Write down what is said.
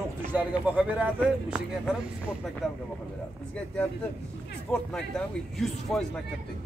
O'qituvchilariga baho beradi, o'shanga qarab sport maktabiga baho beradi. Bizga aytyapti, sport maktabi 100% maktabdagi.